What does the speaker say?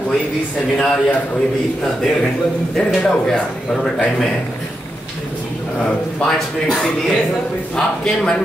कोई भी सेमिनार या कोई भी इतना 1.5 घंटा हो गया, बराबर टाइम में है। 5 मिनट के लिए आपके मन।